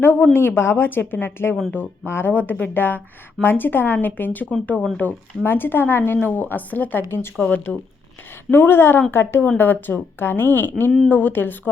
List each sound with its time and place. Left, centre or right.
0.0 s speech: left
7.4 s speech: left
8.4 s speech: left